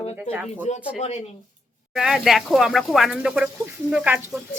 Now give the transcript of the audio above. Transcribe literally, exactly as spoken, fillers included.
চা করছে। দেখো আমরা খুব আনন্দ করে খুব সুন্দর কাজ করছি।